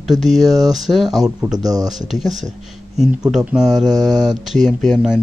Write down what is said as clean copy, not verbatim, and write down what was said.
দিয়ে আছে, আউটপুটও দেওয়া আছে, ঠিক আছে। ইনপুট আপনার 3 অ্যাম্পিয়ার 9।